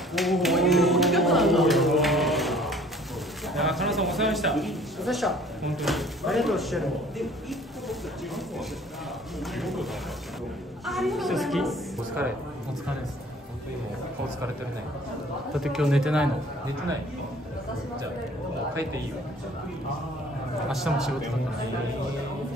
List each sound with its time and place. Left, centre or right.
0.1 s a sound: centre
3.5 s a man's voice: centre
9.6 s a woman's voice: centre
10.9 s a woman's voice: centre
15.6 s a woman's voice: centre
20.6 s a woman's voice: centre